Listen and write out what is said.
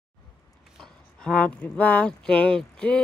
Happy birthday to